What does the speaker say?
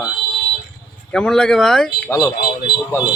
কেমন লাগে ভাই? ভালো, খুব ভালো।